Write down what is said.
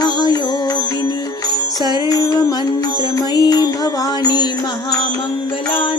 महायोगिनी सर्वमन्त्रमयी Bhavani महामङ्गला।